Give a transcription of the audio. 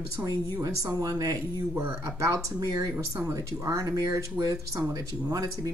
Between you and someone that you were about to marry, or someone that you are in a marriage with, or someone that you wanted to be